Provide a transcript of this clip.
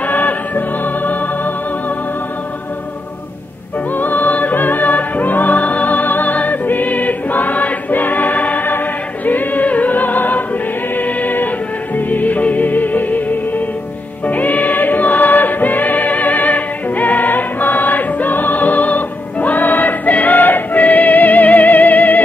For the cross is my statue of liberty. It was there that my soul was set free.